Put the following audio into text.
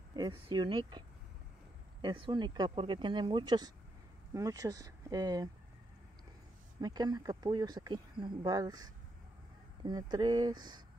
Es unique. Es única porque tiene muchos, muchos, me queman capullos aquí, ¿no? Buds. Tiene tres.